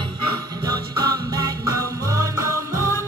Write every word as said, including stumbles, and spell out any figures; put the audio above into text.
And don't you come back no more, no more.